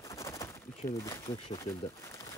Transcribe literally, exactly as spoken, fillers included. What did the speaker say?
İçeri düşecek şekilde.